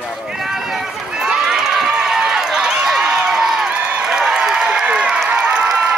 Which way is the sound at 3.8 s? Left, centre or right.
Centre.